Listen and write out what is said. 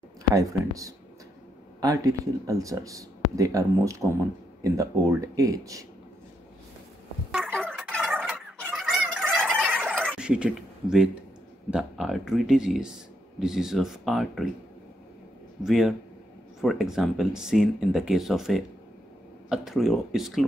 Hi friends, arterial ulcers, they are most common in the old age. Associated with the artery disease, disease of artery, where, for example, seen in the case of a atherosclerosis.